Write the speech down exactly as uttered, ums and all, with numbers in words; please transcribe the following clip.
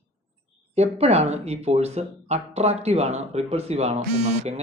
എപ്പോഴാണ് ഈ force attractive ആണോ റിപ്പൾസീവ് ആണോ എന്ന് നമുക്ക് എങ്ങനെ